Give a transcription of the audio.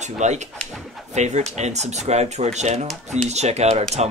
To like, favorite, and subscribe to our channel. Please check out our Tumblr.